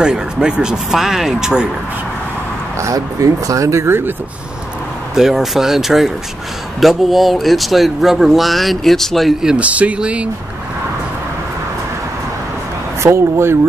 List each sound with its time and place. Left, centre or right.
0.0 s speech: centre
2.8 s speech: right
5.1 s speech: centre
9.5 s speech: centre
13.0 s speech: right